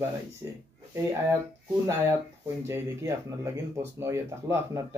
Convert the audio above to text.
বারাইছে। এই আয়াত কোন আয়াত কইন চাই দেখি, আপনার লাগিন প্রশ্ন অইয়া থাকলো, আপনার।